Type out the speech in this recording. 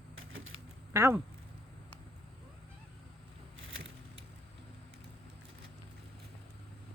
Không.